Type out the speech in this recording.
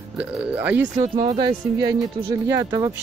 А если вот молодая семья, нету жилья, это вообще.